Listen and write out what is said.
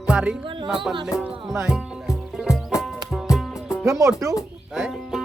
পারি, না পারলে নাই। হে মোটু। হ্যাঁ।